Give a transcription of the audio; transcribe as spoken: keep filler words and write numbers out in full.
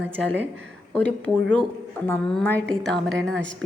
വെച്ചാൽ ഒരു പുഴു നന്നായിട്ട് ഈ താമരേനെ നശിപ്പിക്കും.